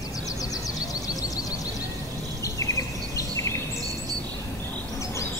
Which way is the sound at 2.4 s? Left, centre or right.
Left.